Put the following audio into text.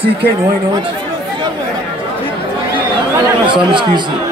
CK, why not? Some excuse.